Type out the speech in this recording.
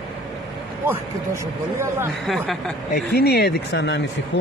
Όχι και τόσο πολύ, αλλά. Εκείνοι έδειξαν να ανησυχούν.